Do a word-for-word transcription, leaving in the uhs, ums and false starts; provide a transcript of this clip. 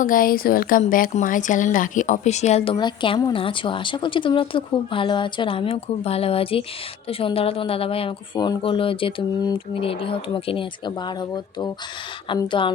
Guys, welcome back my channel Rakhi Official. তোমরা কেমন আছো? আশা করছি তোমরা তো খুব ভালো আছো আর আমিও খুব ভালো আছি। তো সন্ধ্যাবেলা তোমার দাদাভাই আমাকে ফোন করলো যে তুমি তুমি রেডি হও, তোমাকে নিয়ে আজকে বার হবো। তো আমি তো।